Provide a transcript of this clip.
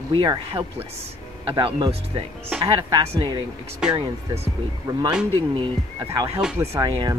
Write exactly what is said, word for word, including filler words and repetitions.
We are helpless about most things. I had a fascinating experience this week, reminding me of how helpless I am.